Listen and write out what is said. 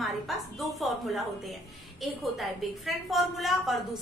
हमारे पास दो फॉर्मूला होते हैं, एक होता है big friend formula और दूसरा।